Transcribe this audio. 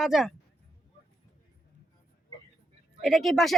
রাজা। এটা কি বাসা?